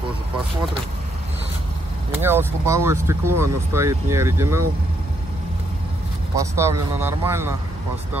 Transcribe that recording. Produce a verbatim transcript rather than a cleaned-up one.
Позже посмотрим. Менялось лобовое стекло, оно стоит не оригинал. Поставлено нормально, поставлено.